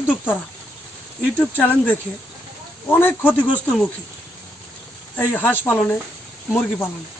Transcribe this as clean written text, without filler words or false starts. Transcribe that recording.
উদ্যোক্তারা YouTube channel দেখে অনেক ক্ষতিগ্রস্তের মুখী এই হাঁস পালনে, মুরগি পালনে।